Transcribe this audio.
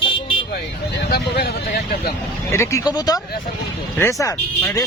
এটা কি কবুতর? রেসার, মানে।